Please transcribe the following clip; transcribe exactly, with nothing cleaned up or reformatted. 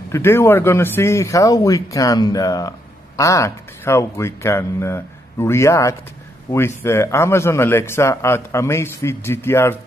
Today we are gonna see how we can uh, act, how we can uh, react with uh, Amazon Alexa at Amazfit G T R.